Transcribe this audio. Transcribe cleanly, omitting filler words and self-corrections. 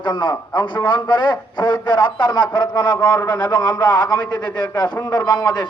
জন্য অংশগ্রহণ করে শহীদদের আত্মার মাগফিরাত কামনা করবেন এবং আমরা আগামীতে একটা সুন্দর বাংলাদেশ।